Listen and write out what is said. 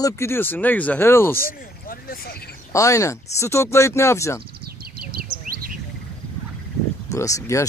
Alıp gidiyorsun, ne güzel, helal olsun. Aynen. Stoklayıp ne yapacaksın? Burası gerçekten.